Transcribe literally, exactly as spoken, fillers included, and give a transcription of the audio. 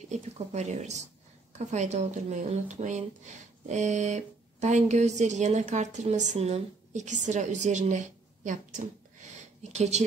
İpi koparıyoruz. Kafayı doldurmayı unutmayın. Ee, ben gözleri yanak artırmasının iki sıra üzerine yaptım. Keçeli.